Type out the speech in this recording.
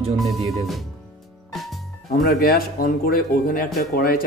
জন্য দিয়ে দেব। আমরা গ্যাস অন করে ওভেনে একটা কড়াই।